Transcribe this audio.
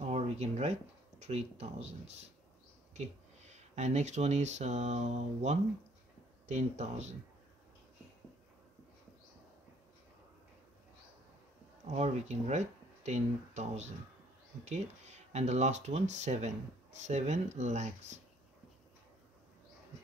Or we can write 3,000. Okay, and next one is 1 10,000, or we can write 10,000. Okay, and the last one 7 7 lakhs.